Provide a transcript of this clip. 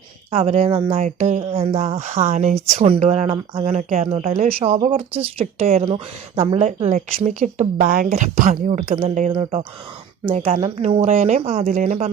അവരെ നന്നായിട്ട് എന്താ ആനയിച്ച് കൊണ്ടുവരണം, അങ്ങനെയൊക്കെ ആയിരുന്നു കേട്ടോ. അതിൽ ശോഭ കുറച്ച് സ്ട്രിക്റ്റ് ആയിരുന്നു. നമ്മൾ ലക്ഷ്മിക്കിട്ട് ഭയങ്കര പണി കൊടുക്കുന്നുണ്ടായിരുന്നു കേട്ടോ. കാരണം നൂറേനെയും ആദിലേനെയും.